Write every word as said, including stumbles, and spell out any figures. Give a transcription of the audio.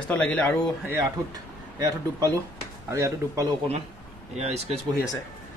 লাগিলে আৰু এই আঁঠুত এই আঁঠুত দুখ পালোঁ আৰু ইয়াতো দুখ পালোঁ অকণমান, এয়া স্ক্ৰেচ বহি আছে।